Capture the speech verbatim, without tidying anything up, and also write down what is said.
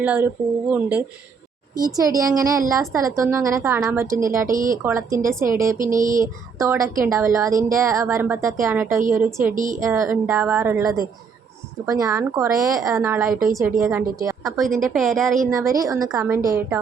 ഒരു പൂവുണ്ട്. ഈ ചെടി അങ്ങനെ എല്ലാ സ്ഥലത്തൊന്നും അങ്ങനെ കാണാൻ പറ്റുന്നില്ല കേട്ടോ. ഈ കുളത്തിന്റെ സൈഡ്, പിന്നെ ഈ തോടൊക്കെ ഉണ്ടാവല്ലോ, അതിന്റെ വരമ്പത്തൊക്കെയാണ് കേട്ടോ ഈ ഒരു ചെടി ഉണ്ടാവാറുള്ളത്. അപ്പോൾ ഞാൻ കുറേ നാളായിട്ട് ഈ ചെടിയെ കണ്ടിട്ട്. അപ്പോൾ ഇതിന്റെ പേരറിയുന്നവർ ഒന്ന് കമൻറ്റ് ചെയ്യട്ടോ.